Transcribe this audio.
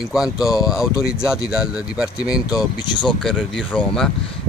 In quanto autorizzati dal Dipartimento Beach Soccer di Roma.